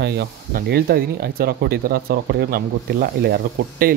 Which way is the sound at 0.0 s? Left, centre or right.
Right.